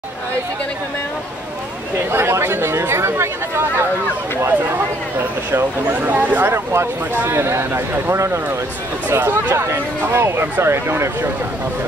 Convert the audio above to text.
Oh, is he gonna come out? Okay, anybody watching the newsroom? Bringing the dog out. You watching the show, the newsroom? I don't watch much CNN. Oh, no. It's Jeff Daniels. Oh, I'm sorry. I don't have Showtime. Okay.